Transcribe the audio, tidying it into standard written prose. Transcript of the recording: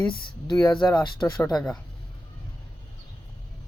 2800 টাকা।